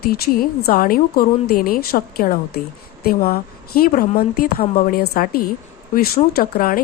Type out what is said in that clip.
तिची जाणीव करून देणे शक्य नव्हते. तेव्हा ही भ्रमंती थांबवण्यासाठी विष्णुचक्राने.